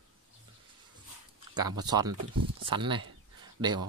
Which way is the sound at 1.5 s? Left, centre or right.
Centre.